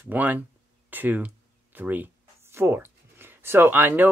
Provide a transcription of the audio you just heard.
1, 2, 3, 4. So I know